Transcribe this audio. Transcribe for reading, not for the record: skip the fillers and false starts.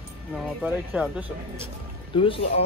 No, but I can't. This, do this.